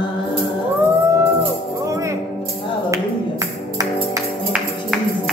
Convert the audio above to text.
Glory. Hallelujah. Thank you, Jesus.